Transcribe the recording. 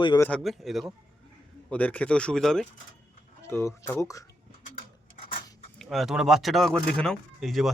এইভাবে থাকবে, এই দেখো, ওদের খেতেও সুবিধা হবে। তো থাকুক। তোমরা বাচ্চাটাও একবার দেখে নাও, এই যে।